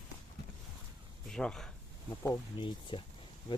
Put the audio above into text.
Жах наповнюється.